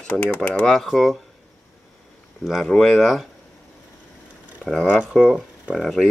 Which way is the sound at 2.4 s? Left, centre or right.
Centre.